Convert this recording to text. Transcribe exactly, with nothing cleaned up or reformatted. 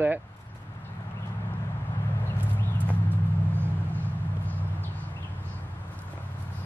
That.